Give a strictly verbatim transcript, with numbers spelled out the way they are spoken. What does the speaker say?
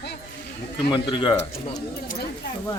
ముఖ్యమంత్రిగా.